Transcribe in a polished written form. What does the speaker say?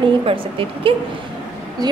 नहीं पढ़ सकते, ठीक है।